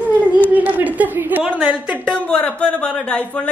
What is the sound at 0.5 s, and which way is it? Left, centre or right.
A woman's voice, right.